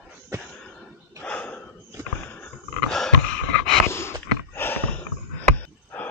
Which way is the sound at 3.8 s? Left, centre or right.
Left.